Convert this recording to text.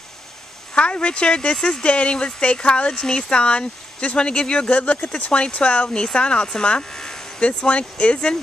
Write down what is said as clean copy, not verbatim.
Hi Richard, this is Danny with State College Nissan. Just want to give you a good look at the 2012 Nissan Altima. This one is in